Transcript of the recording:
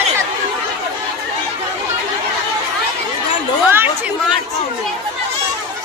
মারছে মারছে।